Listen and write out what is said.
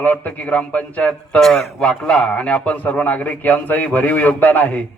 मला वाटतं की ग्रामपंचायत वाकला आणि आपण सर्व नागरिक यांचंही भरीव योगदान आहे.